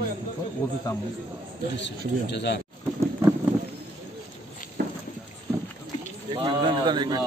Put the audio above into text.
ऊपर वो भी काम हो। जी सर, शुक्रिया।